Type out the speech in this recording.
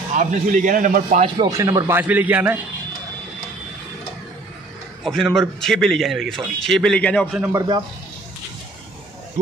आपने इसको लेके आना है नंबर 5 पे, ऑप्शन नंबर 5 पे लेके आना है, ऑप्शन नंबर 6 पे लेके आना है, सॉरी 6 पे लेके आना है ऑप्शन नंबर पे आप।